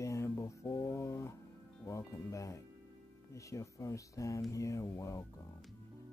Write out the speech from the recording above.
Been here before, welcome back. If it's your first time here, welcome.